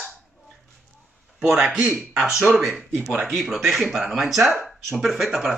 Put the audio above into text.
Por aquí absorben y por aquí protegen para no manchar. Son perfectas para